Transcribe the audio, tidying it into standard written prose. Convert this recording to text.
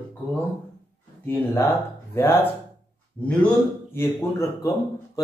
रक्कम 3 लाख, व्याज मिळून एकूण रक्कम.